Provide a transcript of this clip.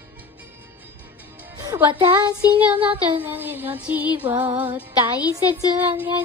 私の中の命を大切な。